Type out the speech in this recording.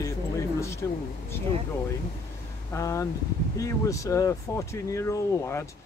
I believe they're still going. And he was a 14-year-old lad.